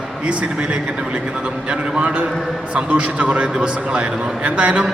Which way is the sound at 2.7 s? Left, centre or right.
Right.